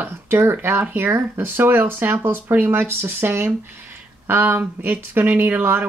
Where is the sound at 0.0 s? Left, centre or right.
Right.